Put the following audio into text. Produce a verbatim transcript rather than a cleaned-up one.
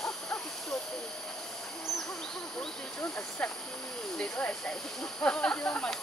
Poor thing. Oh, they don't accept him. They don't accept him. Oh, my.